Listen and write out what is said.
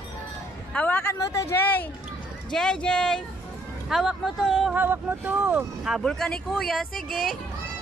Hawakan mo to, Jay. Jay, Jay. Hawak mo to, hawak mo to. Habol ka ni Kuya, sige.